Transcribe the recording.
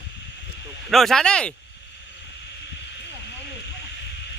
Rồi sáng đi.